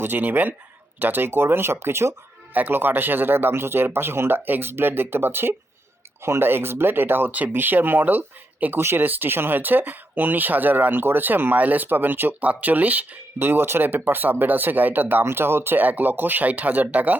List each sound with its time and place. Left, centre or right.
0.0 s speech: right
2.5 s speech: right